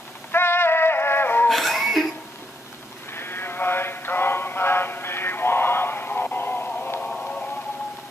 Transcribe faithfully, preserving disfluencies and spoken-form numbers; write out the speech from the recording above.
Day-o. Daylight come and me want go.